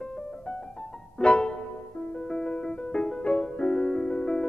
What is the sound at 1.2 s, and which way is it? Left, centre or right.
Music, left.